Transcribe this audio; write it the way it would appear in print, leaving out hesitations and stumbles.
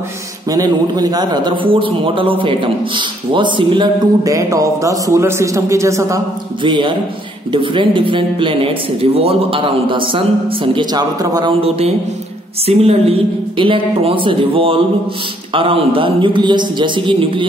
मैंने नोट में लिखा है Rutherford's model of atom was similar to that of the solar system के जैसा था, where different different planets revolve around the sun, sun के चारों तरफ अराउंड होते हैं। Similarly electrons revolve around the nucleus, जैसे कि न्यूक्लियस।